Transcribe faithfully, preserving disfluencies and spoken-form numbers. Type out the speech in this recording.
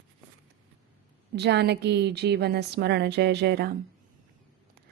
जानकी जीवन स्मरण जय जय राम.